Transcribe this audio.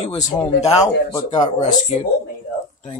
She was homed out, but got rescued. Thank